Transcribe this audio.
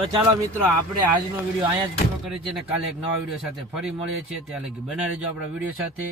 તો ચાલો મિત્રો, આપણે આજનો વિડીયો અહીંયા જ પૂરો કરીએ છીએ અને કાલે એક નવા વિડીયો સાથે ફરી મળીએ છીએ. ત્યાં લગી બના રહેજો આપણા વિડીયો સાથે.